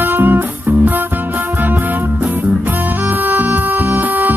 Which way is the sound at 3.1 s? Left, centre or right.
Right.